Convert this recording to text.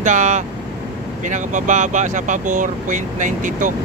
Pinakamababa sa pabor, 0.92.